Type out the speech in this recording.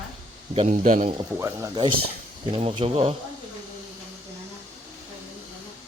Ganda ng upuan na, guys. Tingnan mo, Sugo, oh.